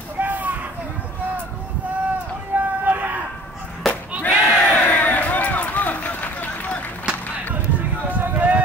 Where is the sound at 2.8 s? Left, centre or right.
Right.